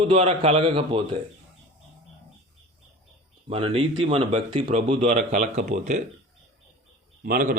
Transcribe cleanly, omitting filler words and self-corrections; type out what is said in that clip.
ద్వారా కలగకపోతే, మన నీతి మన భక్తి ప్రభు ద్వారా కలగకపోతే మనకు.